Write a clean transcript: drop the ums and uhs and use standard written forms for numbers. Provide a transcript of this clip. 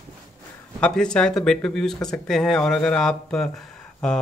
आप इसे चाहे तो बेड पे भी यूज़ कर सकते हैं, और अगर आप